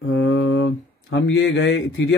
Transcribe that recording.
हम ये गए इथीरियम।